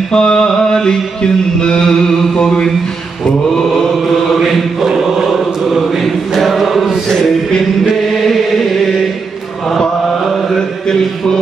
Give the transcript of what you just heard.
പാലിക്കുന്നു. പോകുവിൻ പോകുവിൻ പോകുവിൻ യൗസേപ്പിന്റെ പാദത്തിൽ.